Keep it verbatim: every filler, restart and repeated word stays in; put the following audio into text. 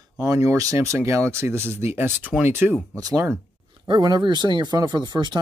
On your Samsung Galaxy. This is the S twenty-two. Let's learn. All right, whenever you're setting your phone up for the first time,